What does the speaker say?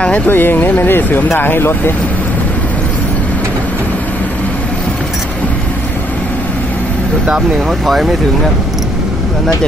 างให้ตัวเองนี่ไม่ได้เสริมทางให้รถดิ รถดำหนึ่งเขาถอยไม่ถึงครับ น่าจะ